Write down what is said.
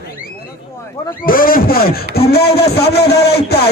2 point. पुन्हा एकदा सामना झाला इतका.